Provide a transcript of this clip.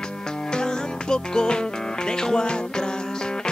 Tampoco dejo atrás.